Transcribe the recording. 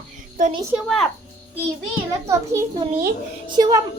ตัวนี้ชื่อว่ากีวีและตัวพี่ตัวนี้ชื่อว่า